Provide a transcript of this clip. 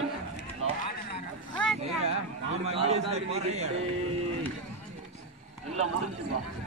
இல்ல முடிஞ்சுப்பா.